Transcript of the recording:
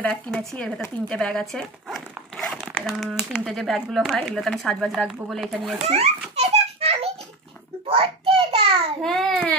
Bag কিনেছি, এর ভেতর তিনটে ব্যাগ আছে। এরকম তিনটে যে ব্যাগগুলো হয় এগুলোতে আমি সাজবাজ রাখবো বলে এটা নিয়েছি। হ্যাঁ।